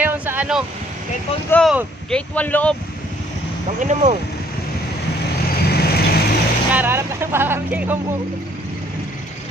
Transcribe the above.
Ngayon sa ano? Kay Congo! Gate 1 loob. Tangina mo. Kararap ka ng parang mo.